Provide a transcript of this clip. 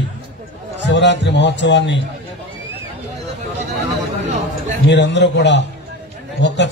శివరాత్రి మహోత్సవాన్ని మీరందరూ కూడా ఒక్క